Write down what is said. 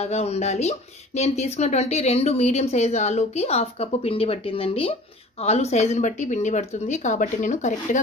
ఉండాలి. నేను తీసుకున్నటువంటి 2 మీడియం సైజు ఆలూకి హాఫ్ కప్పు పిండి పట్టిందండి. ఆలు సైజుని బట్టి పిండి పడుతుంది కాబట్టి నేను కరెక్ట్గా